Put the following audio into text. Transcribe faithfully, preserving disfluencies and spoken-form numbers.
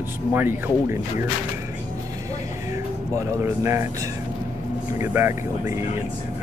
It's mighty cold in here, but other than that, when we get back, it'll be an